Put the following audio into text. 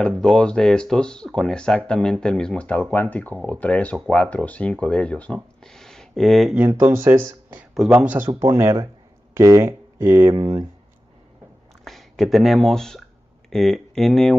Dos de estos con exactamente el mismo estado cuántico, o tres, o cuatro, o cinco de ellos, ¿no? Y entonces, pues vamos a suponer que tenemos N1.